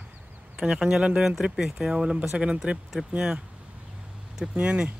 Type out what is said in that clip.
Kanya-kanya lang daw yung trip eh. Kaya walang basagan ng trip. Trip niya. Trip niya yan eh.